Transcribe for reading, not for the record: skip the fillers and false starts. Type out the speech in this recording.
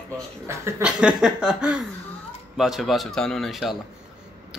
باكر باكر تانونا ان شاء الله.